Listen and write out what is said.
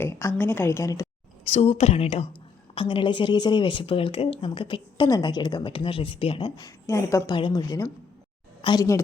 അങ്ങനെ കഴിക്കാനായിട്ട് സൂപ്പറാണ് കേട്ടോ. അങ്ങനെയുള്ള ചെറിയ ചെറിയ വിശപ്പുകൾക്ക് നമുക്ക് പെട്ടെന്ന് ഉണ്ടാക്കിയെടുക്കാൻ പറ്റുന്ന റെസിപ്പിയാണ്. ഞാനിപ്പോൾ പഴം മുഴുവനും അരിഞ്ഞെടുത്ത്.